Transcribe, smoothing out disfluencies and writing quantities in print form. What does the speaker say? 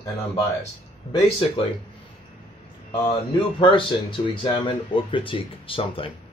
and unbiased. Basically, a new person to examine or critique something.